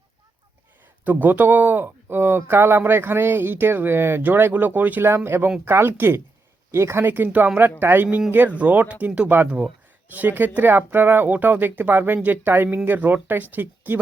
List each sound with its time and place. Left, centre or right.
1.0 s speech: right
5.0 s speech: right
7.0 s speech: right
8.4 s speech: right